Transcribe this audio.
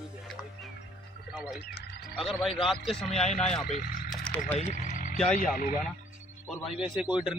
कितना भाई, अगर भाई रात के समय आए ना यहाँ पे तो भाई क्या ही हाल होगा ना। और भाई वैसे कोई डर।